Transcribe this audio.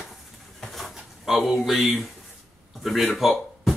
I will leave the bearded pop.